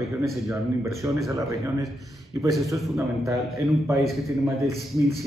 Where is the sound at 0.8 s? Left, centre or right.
Centre.